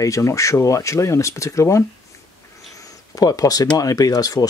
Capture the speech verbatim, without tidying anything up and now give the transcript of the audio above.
I'm not sure actually on this particular one. Quite possibly, it might only be those four.